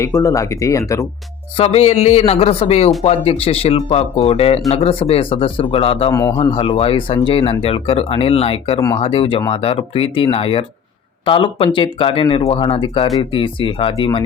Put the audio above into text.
ಕೈಗೊಳ್ಳಲಾಗಿದೆ ಎಂದರು. ಸಭೆಯಲ್ಲಿ ನಗರಸಭೆಯ ಉಪಾಧ್ಯಕ್ಷೆ ಶಿಲ್ಪಾ ಕೋಡೆ, ನಗರಸಭೆಯ ಸದಸ್ಯರುಗಳಾದ ಮೋಹನ್ ಹಲ್ವಾಯಿ, ಸಂಜಯ್ ನಂದೇಳ್ಕರ್, ಅನಿಲ್ ನಾಯ್ಕರ್, ಮಹಾದೇವ್ ಜಮಾದಾರ್, ಪ್ರೀತಿ ನಾಯರ್, ತಾಲೂಕ್ ಪಂಚಾಯತ್ ಕಾರ್ಯನಿರ್ವಹಣಾಧಿಕಾರಿ ಟಿಸಿ ಹಾದಿಮನಿ.